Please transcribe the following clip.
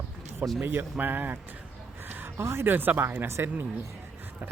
คนไม่เยอะมาก อ้อยเดินสบายนะเส้นนี้ แต่